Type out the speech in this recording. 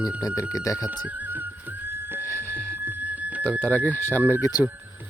আমি আপনাদেরকে দেখাচ্ছি। তবে তার আগে সামনের কিছু